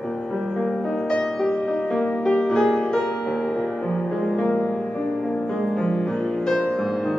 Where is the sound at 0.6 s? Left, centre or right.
Centre.